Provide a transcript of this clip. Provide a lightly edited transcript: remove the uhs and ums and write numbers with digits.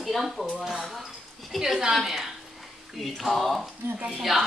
伊拢无啊。叫啥名？芋头。鱼啊。